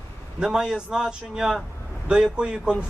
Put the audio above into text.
Немає значення, до якої конфесії.